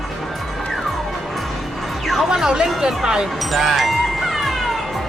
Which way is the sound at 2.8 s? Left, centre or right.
Right.